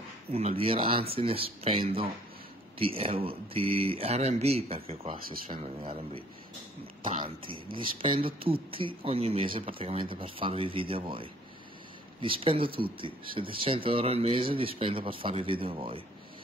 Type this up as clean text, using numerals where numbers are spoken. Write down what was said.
Una lira, anzi ne spendo di RMB, perché qua si spendono in RMB tanti, li spendo tutti ogni mese praticamente per fare i video a voi. Li spendo tutti, 700 euro al mese li spendo per fare i video a voi.